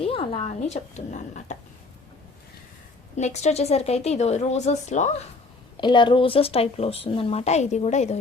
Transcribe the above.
అలా అని చెప్తున్నా అనమాట. నెక్స్ట్ వచ్చేసరికి అయితే ఇది రోజెస్లో ఇలా రోజెస్ టైప్లో వస్తుంది అనమాట. ఇది కూడా ఇదో.